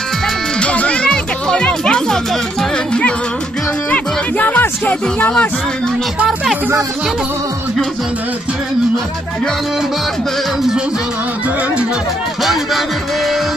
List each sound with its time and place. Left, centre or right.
0.6 s music: left
3.9 s music: left